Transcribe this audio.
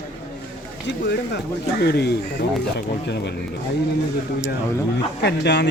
അതിനൊന്നും കിട്ടൂല. എനിക്കല്ലാന്ന്.